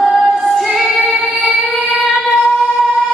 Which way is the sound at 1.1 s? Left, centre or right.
Right.